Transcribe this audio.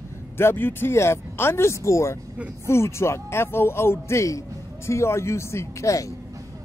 WTF underscore food truck, FOODTRUCK.